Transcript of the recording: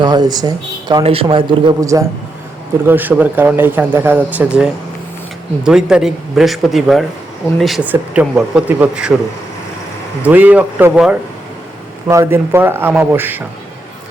হয়েছে, কারণ এই সময় দুর্গাপূজা, দুর্গা উৎসবের কারণে এখানে দেখা যাচ্ছে যে 2 তারিখ বৃহস্পতিবার 19শে সেপ্টেম্বর প্রতিপদ শুরু, 2 অক্টোবর 15 দিন পর আমাবস্যা।